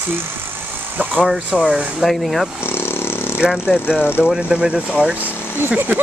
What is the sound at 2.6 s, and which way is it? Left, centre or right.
Vehicle, left.